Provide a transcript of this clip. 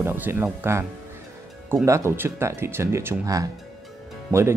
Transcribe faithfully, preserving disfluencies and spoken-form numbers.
Đạo diễn Long Can cũng đã tổ chức tại thị trấn Địa Trung Hải. Mới đây.